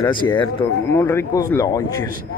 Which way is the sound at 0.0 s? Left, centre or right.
Centre.